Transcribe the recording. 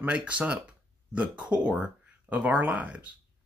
Makes up the core of our lives.